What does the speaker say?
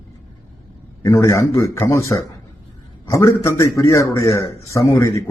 என்னுடைய அன்பு கமல் சார், அவருக்கு தந்தை பெரியாருடைய சமூக நீதி.